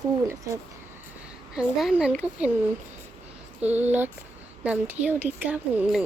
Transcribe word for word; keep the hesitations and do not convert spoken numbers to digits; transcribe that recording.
คู่นะครับ ทางด้านนั้นก็เป็น รถ นำเที่ยวที่ เก้าหนึ่งหนึ่ง